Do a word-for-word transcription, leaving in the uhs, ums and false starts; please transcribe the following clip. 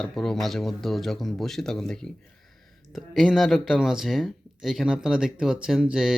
তারপরেও মাঝে মধ্যে যখন বসি তখন দেখি। তো এই নাটকটার মাঝে এইখানে আপনারা দেখতে পাচ্ছেন যে।